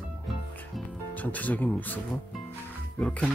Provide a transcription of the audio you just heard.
전체적인 모습은 이렇게.